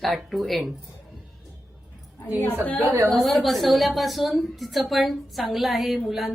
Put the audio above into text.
Start to end. आणि आता सगळं व्यवस्थित वर बसवल्यापासून तिचं पण चांगलं आहे मुलांना.